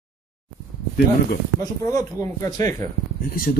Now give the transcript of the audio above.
Dimmi, Nicola. Ma stu prodottu comu cazzu è ca? E chistu è